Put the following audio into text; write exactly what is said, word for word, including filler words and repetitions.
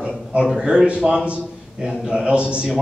Outdoor Heritage Funds and uh, L C C M.